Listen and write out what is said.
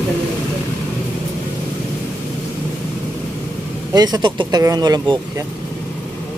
Eh, sa tuktok talagang walang buhok yan.